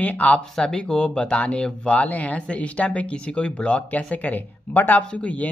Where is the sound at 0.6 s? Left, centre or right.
Centre; by 5.0 s left.